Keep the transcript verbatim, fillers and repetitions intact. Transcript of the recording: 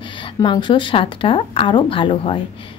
মাংসর স্বাদটা আরও ভালো হয়।